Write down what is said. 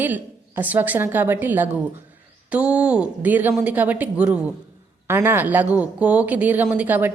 అశ్వాక్షరం కాబట్టి లఘువు. తూ దీర్ఘం ఉంది కాబట్టి గురువు. అణ లఘువు. కోకి దీర్ఘం ఉంది కాబట్టి.